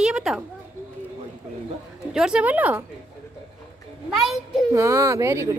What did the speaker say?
ये बताओ, जोर से बोलो। हाँ, वेरी गुड।